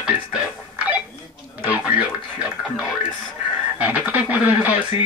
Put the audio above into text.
Is the real Chuck Norris. And the